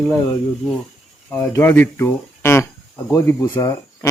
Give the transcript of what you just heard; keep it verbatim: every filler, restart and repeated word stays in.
ಎಲ್ಲ ಇದು ಆ, ಜೋಳದ ಹಿಟ್ಟು, ಹ್ಮ್ ಆ, ಗೋಧಿ ಬೂಸ.